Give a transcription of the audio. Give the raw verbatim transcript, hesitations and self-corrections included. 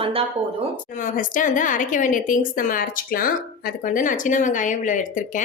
வந்தால் போதும். நம்ம ஃபஸ்ட்டு வந்து அரைக்க வேண்டிய திங்ஸ் நம்ம அரைச்சிக்கலாம். அதுக்கு வந்து நான் சின்ன வெங்காயம் இவ்வளோ எடுத்திருக்கேன்.